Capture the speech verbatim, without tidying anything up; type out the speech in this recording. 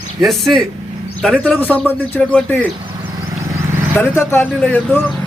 SC దళితులకు సంబంధించినటువంటి దళిత కాలనీల యందు.